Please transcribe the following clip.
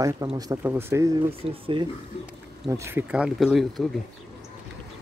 Para mostrar para vocês e você ser notificado pelo YouTube.